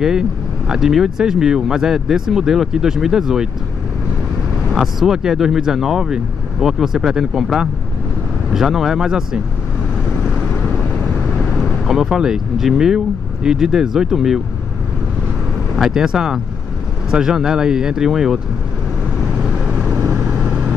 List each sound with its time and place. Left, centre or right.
0.7 s speech: centre
4.6 s speech: centre
11.8 s speech: centre
15.7 s speech: centre
19.6 s vehicle: centre